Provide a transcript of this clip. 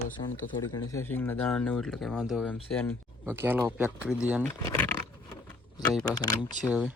સણ તો થોડી ઘણી છે, શીંગના દાણા ને એવું, એટલે કંઈ વાંધો હવે એમ છે નહીં. બાકી હાલો, પેક કરી દઈએ અને જઈ પાછા નીચે હવે.